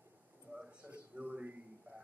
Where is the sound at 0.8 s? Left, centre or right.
Right.